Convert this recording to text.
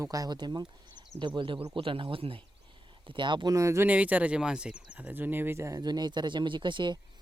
काय होते मग डबल डबल कुटाणा होत नाही. तर ते आपण जुन्या विचाराचे माणसं आहेत. आता जुन्या विचाराचे म्हणजे कसे?